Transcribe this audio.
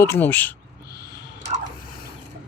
Oturmamış.